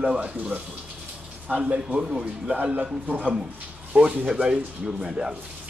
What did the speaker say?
Wa atii'u rasul. Hallay ko honɗum o wi'i? La'allakum turhamun. Ooti heɓay yurmeende Allah.